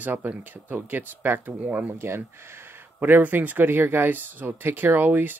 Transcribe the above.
Up and so it gets back to warm again. But everything's good here, guys. So take care always.